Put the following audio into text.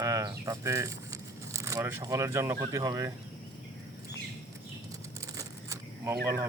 হ্যাঁ, তাতে ঘরের সকলের জন্য ক্ষতি হবে, মঙ্গল হবে।